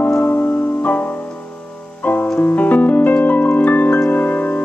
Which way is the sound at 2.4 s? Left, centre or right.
Left.